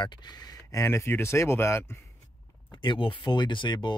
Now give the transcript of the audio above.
And if you disable that, it will fully disable.